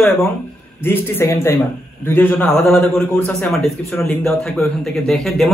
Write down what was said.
এবং GST second timer দুইটার জন্য আলাদা আলাদা করে কোর্স আছে, আমার ডেসক্রিপশনে লিংক দেওয়া থাকবে, ওখান থেকে দেখে ডেমো।